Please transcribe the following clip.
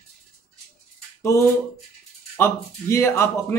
तो अब ये आप अपने